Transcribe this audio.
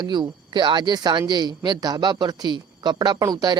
લાગ્યું કે આજે સાંજે મેં ધાબા પરથી કપડાં પણ ઉતાર્યા.